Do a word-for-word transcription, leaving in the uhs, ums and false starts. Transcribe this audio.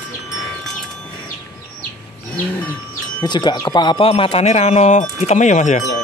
Ini juga kepa apa matanya ra ono hitamnya ya, Mas ya?